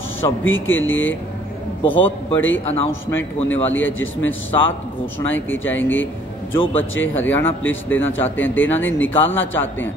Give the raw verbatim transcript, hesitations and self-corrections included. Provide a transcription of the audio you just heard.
सभी के लिए बहुत बड़ी अनाउंसमेंट होने वाली है, जिसमें सात घोषणाएं की जाएंगी। जो बच्चे हरियाणा पुलिस देना चाहते हैं, देना नहीं निकालना चाहते हैं।